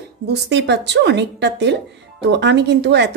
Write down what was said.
বুঝতেই পারছো অনেকটা তেল। তো আমি কিন্তু এত